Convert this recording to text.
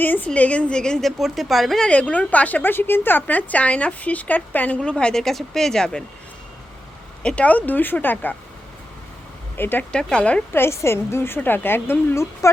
Jeans, leggings jeggings দিয়ে পরতে পারবেন। আর এগুলোর পাশাপাশি কিন্তু আপনার চায়না ফিশ কাট প্যান্টগুলো ভাইদের কাছে পেয়ে যাবেন। এটাও 200 টাকা। এটা একটা colour, price same 200 টাকা, একদম লুটপাট।